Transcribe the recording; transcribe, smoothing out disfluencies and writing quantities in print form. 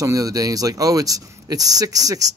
Someone the other day, he's like, oh, it's 6 6.